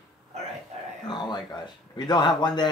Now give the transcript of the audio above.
Alright. Oh my gosh. We don't have one day.